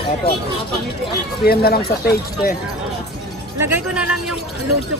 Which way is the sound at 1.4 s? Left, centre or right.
Left.